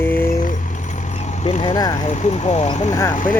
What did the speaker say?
เป็นไฮ่นาให้คุณพ่อ มันฮ้างไปเล